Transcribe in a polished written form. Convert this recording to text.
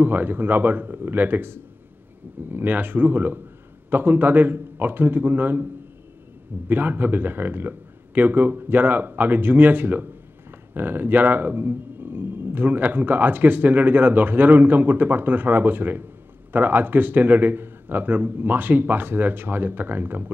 হয়, যখন rubber latex নেওয়া শুরু হলো, তখন তাদের অর্থনৈতিক উন্নয়ন বিরাটভাবে দেখা দিল। কেউ কেউ যারা আগে জুমিয়া ছিল, যারা ধরুন এখনকার আজকের স্ট্যান্ডার্ডে যারা 10,000ও ইনকাম করতে পারতো না সারা বছরে, তারা আজকের স্ট্যান্ডার্ডে আপনার মাসেই 5,000 6,000 টাকা ইনকাম।